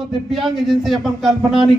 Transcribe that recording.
दिव्यांग जिनसे अपन कल्पना नहीं।